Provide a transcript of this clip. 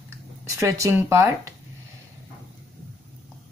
stretching part.